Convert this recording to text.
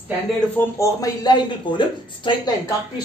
Standard form ഓർമ്മയില്ല എങ്കിൽ പോലും സ്ട്രൈറ്റ് ലൈൻ.